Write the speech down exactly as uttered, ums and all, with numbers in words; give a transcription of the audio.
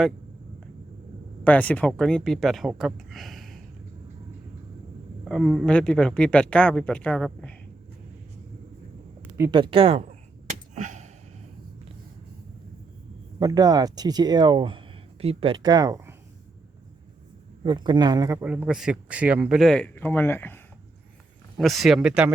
แปดสิบหกกันนี้ปีแปดหกครับ เอิ่มไม่ใช่ปีแปดหกปีแปดเก้าปีแปดเก้าครับ ปีแปดเก้า มาด้า ที ที แอล ปีแปดเก้า รถก็นานแล้วครับแล้วมันก็สึกเสื่อมไปเรื่อยของมันแหละ มันก็เสื่อมไปตาม